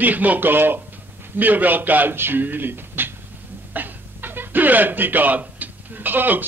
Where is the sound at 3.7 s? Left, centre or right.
Right.